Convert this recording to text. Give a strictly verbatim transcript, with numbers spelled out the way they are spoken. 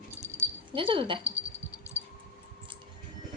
দেখছো তো, দেখো।